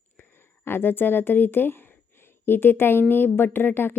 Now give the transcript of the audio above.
आता चला तर इथे ताईने बटर टाकले.